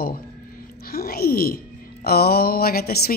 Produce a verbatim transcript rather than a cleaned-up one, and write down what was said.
Hi. Oh, I got the sweet.